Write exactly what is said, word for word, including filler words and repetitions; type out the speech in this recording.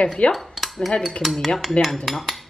كافيه لهذه الكمية اللي عندنا.